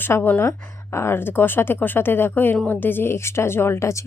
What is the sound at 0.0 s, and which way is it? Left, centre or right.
A woman's voice, left.